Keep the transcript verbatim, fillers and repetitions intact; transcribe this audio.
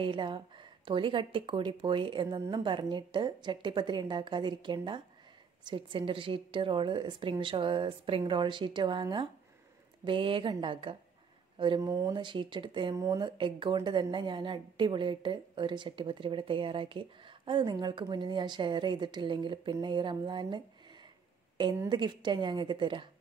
തൊലി കട്ടിക്കൂടിപ്പോയി എന്നൊന്നും പറഞ്ഞിട്ട് ചട്ടിപ്പത്തിരി ഉണ്ടാക്കാതിരിക്കേണ്ട. സ്വീറ്റ്സിന്റെ ഒരു sheet roll spring show spring roll sheet വാങ്ങുക, വേഗം ഉണ്ടാക്കുക. ഒരു മൂന്ന് ഷീറ്റ് എടുത്ത് മൂന്ന് എഗ്ഗ് കൊണ്ട് തന്നെ ഞാൻ അടിപൊളിയായിട്ട് ഒരു ചട്ടിപ്പത്തിരി ഇവിടെ തയ്യാറാക്കി. അത് നിങ്ങൾക്ക് മുന്നിൽ ഞാൻ ഷെയർ ചെയ്തിട്ടില്ലെങ്കിൽ പിന്നെ ഈ റംസാനിന് എന്ത് ഗിഫ്റ്റാണ് ഞങ്ങൾക്ക് തരാം.